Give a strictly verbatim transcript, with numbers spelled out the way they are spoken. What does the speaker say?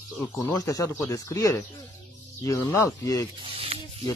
Îl cunoști așa după descriere? E înalt, e, e.